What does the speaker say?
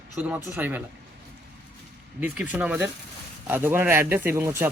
শুধুমাত্র শাড়ি মেলা। ডিসক্রিপশনে আমাদের দোকানের অ্যাড্রেস এবং হচ্ছে।